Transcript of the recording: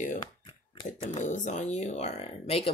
Put the moves on you or make a